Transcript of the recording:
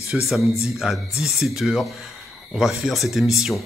Ce samedi à 17 h, on va faire cette émission.